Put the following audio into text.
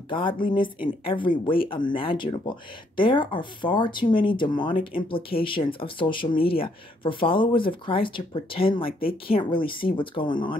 Godliness in every way imaginable. There are far too many demonic implications of social media for followers of Christ to pretend like they can't really see what's going on.